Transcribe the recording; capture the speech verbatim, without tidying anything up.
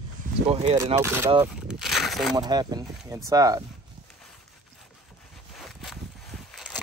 Let's go ahead and open it up and see what happened inside.